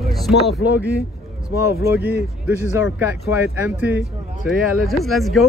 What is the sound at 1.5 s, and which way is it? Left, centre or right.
Speech, left.